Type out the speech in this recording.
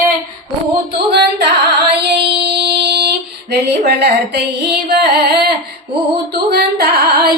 கூத்துகந்தாயை வெளிவளர் தெய்வ கூத்துகந்தாயை.